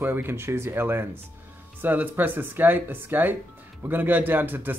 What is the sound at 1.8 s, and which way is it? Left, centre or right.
Speech, right.